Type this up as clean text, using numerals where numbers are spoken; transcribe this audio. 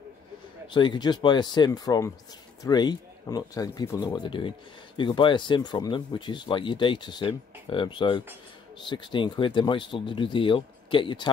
So you could just buy a SIM from Three. I'm not telling people know what they're doing. You could buy a SIM from them, which is like your data SIM. So 16 quid, they might still do the deal. Get your